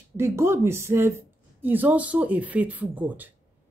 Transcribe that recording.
The God we serve is also a faithful God.